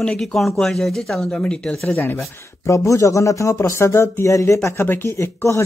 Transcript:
ନେଇକି କ'ଣ କୁହାଯାଇଛି, ଚାଲନ୍ତୁ ଆମେ ଡିଟେଲ୍ସରେ ଜାଣିବା। ପ୍ରଭୁ ଜଗନ୍ନାଥଙ୍କ ପ୍ରସାଦ ତିଆରିରେ ପାଖାପାଖି 1000।